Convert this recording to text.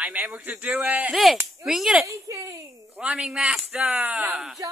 I'm able to do it! There, we can get it. Climbing master!